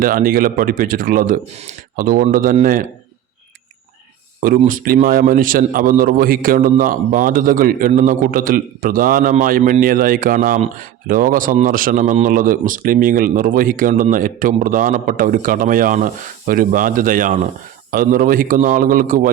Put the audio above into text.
അണികളെ പഠിപ്പിച്ചിട്ടുള്ളത്. അതുകൊണ്ട് തന്നെ ഒരു മുസ്ലിമായ മനുഷ്യൻ അവ നിർവഹിക്കേണ്ടുന്ന ബാധ്യതകൾ എണ്ണുന്ന കൂട്ടത്തിൽ പ്രധാനമായും എണ്ണിയതായി കാണാം രോഗസന്ദർശനം എന്നുള്ളത് മുസ്ലിമീങ്ങൾ നിർവഹിക്കേണ്ടുന്ന ഏറ്റവും പ്രധാനപ്പെട്ട ഒരു കടമയാണ്, ഒരു ബാധ്യതയാണ്. അത് നിർവഹിക്കുന്ന ആളുകൾക്ക്.